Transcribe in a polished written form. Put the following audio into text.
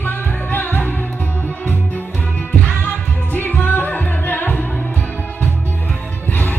마라, 가지 마라.